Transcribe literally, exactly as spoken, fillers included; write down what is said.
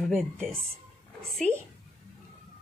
With this. See?